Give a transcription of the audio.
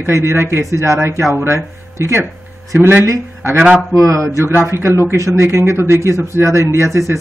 दिखाई दे रहा है, कैसे जा रहा है, क्या हो रहा है, ठीक है। सिमिलरली अगर आप ज्योग्राफिकल लोकेशन देखेंगे तो देखिए सबसे ज्यादा इंडिया से।